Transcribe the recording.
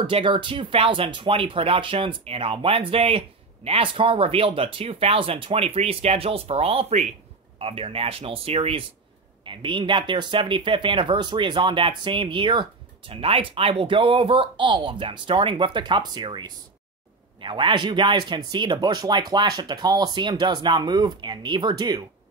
Digger 2020 Productions, and on Wednesday, NASCAR revealed the 2023 schedules for all three of their national series. And being that their 75th anniversary is on that same year, tonight I will go over all of them, starting with the Cup Series. Now, as you guys can see, the Busch Light Clash at the Coliseum does not move, and neither do